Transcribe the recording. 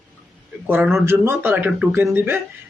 করানোর জন্য তারা একটা টোকেন দিবে।